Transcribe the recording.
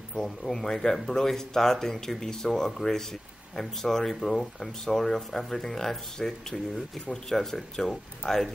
For me. Oh my god, bro is starting to be so aggressive. I'm sorry, bro. I'm sorry of everything I've said to you. It was just a joke. I